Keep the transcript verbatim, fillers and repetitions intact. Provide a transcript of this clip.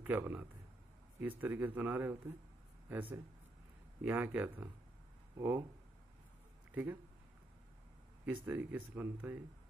क्या बनाते हैं, इस तरीके से बना रहे होते हैं ऐसे। यहाँ क्या था, ओ, ठीक है, इस तरीके से बनता है।